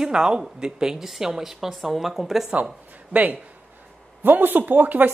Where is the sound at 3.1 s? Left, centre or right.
Right.